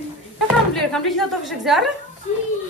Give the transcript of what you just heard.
Ka kam blerë, kam blerë gjithë ato fishekzjarre?